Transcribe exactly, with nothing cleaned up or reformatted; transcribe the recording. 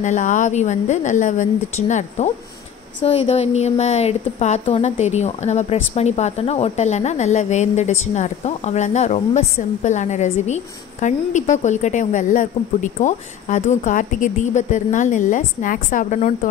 நல்லா ஆவி வந்து நல்லா வெந்துச்சுன்னு அர்த்தம். ஸோ இதை நம்ம எடுத்து பார்த்தோன்னா தெரியும். நம்ம ப்ரெஸ் பண்ணி பார்த்தோன்னா ஒட்டலைன்னா நல்லா வெந்துடுச்சுன்னு அர்த்தம். அவ்வளோதான், ரொம்ப சிம்பிளான ரெசிபி. கண்டிப்பாக கொழுக்கட்டை உங்கள் எல்லாருக்கும் பிடிக்கும். அதுவும் கார்த்திகை தீப திருநாள்னு இல்லை, ஸ்நாக்ஸ் சாப்பிடணும்னு தோண.